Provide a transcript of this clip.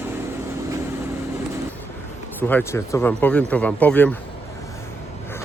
Słuchajcie, co wam powiem, to wam powiem.